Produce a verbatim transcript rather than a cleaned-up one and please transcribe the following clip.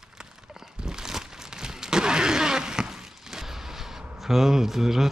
Kaldır.